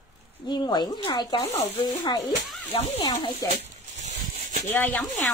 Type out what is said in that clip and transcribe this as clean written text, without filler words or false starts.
Duy Nguyễn hai cái màu riêu 2X giống nhau hả chị? Chị ơi giống nhau.